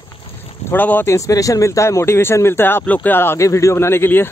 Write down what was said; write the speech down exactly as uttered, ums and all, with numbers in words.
थोड़ा बहुत इंस्पिरेशन मिलता है, मोटिवेशन मिलता है आप लोग के आगे वीडियो बनाने के लिए।